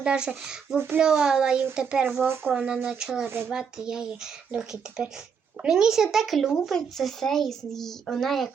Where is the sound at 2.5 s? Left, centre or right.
Centre.